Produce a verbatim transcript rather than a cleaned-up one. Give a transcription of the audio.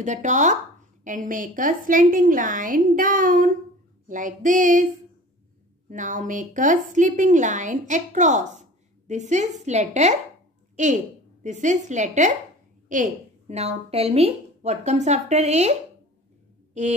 The top and make a slanting line down like this. Now make a sleeping line across. This is letter A. This is letter A. Now tell me what comes after A? A.